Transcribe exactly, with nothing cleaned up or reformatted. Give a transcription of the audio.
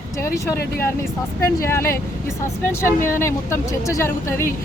జగదీశ్వర్ రెడ్డి గారిని సస్పెండ్ చేయాలి. ఈ సస్పెన్షన్ మీదనే మొత్తం చర్చ జరుగుతుంది.